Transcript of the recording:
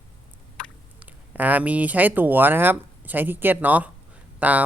มีใช้ตั๋วนะครับ ใช้ ticket เนาะตาม